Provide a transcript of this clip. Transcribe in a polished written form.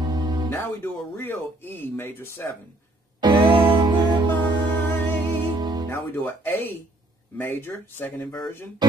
Now we do a real E major 7. Never mind. Now we do an A major, second inversion.